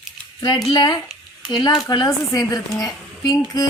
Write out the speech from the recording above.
த்ரெட்டில் எல்லா கலர்ஸும் சேர்ந்துருக்குங்க. பிங்க்கு,